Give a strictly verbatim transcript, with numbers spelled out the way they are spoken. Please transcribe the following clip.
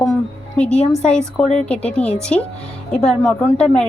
Medium size করে কেটে নিয়েছি। এবার মটনটা।